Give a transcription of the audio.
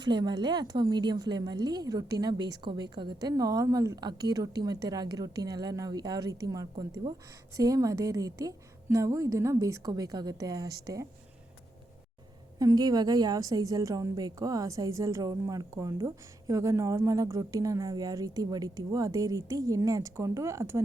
ಫ್ಲೇಮಲ್ಲೇ ಅಥವಾ ಮೀಡಿಯಮ್ ಫ್ಲೇಮಲ್ಲಿ ರೊಟ್ಟಿನ ಬೇಯಿಸ್ಕೋಬೇಕಾಗುತ್ತೆ. ನಾರ್ಮಲ್ ಅಕ್ಕಿ ರೊಟ್ಟಿ ಮತ್ತು ರಾಗಿ ರೊಟ್ಟಿನೆಲ್ಲ ನಾವು ಯಾವ ರೀತಿ ಮಾಡ್ಕೊತೀವೋ ಸೇಮ್ ಅದೇ ರೀತಿ ನಾವು ಇದನ್ನು ಬೇಯಿಸ್ಕೋಬೇಕಾಗತ್ತೆ ಅಷ್ಟೇ. ನಮಗೆ ಇವಾಗ ಯಾವ ಸೈಜಲ್ಲಿ ರೌಂಡ್ ಬೇಕೋ ಆ ಸೈಜಲ್ಲಿ ರೌಂಡ್ ಮಾಡಿಕೊಂಡು ಇವಾಗ ನಾರ್ಮಲಾಗಿ ರೊಟ್ಟಿನ ನಾವು ಯಾವ ರೀತಿ ಬಡಿತೀವೋ ಅದೇ ರೀತಿ ಎಣ್ಣೆ ಹಚ್ಕೊಂಡು ಅಥವಾ.